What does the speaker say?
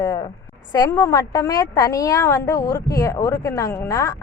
செம்பு மட்டுமே தனியாக வந்து உருக்குனாங்கன்னா.